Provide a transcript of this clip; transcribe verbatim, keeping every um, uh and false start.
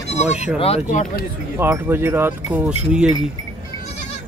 माशाअल्लाह जी, आठ बजे रात को सुई है जी।